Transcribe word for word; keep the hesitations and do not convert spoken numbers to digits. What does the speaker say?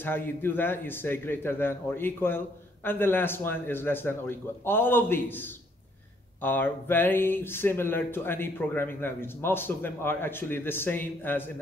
How you do that. You say greater than or equal, and the last one is less than or equal. All of these are very similar to any programming language. Most of them are actually the same as in